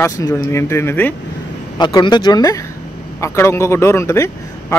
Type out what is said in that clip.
రాసింది చూడండి ఎంట్రీ అనేది. అక్కడ ఉంటుంది చూడండి, అక్కడ ఇంకొక డోర్ ఉంటుంది. ఆ